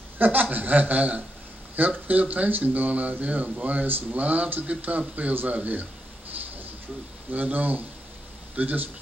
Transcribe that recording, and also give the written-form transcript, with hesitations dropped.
You have to pay attention going out here, boy. There's lots of guitar players out here. That's the truth. They don't. They just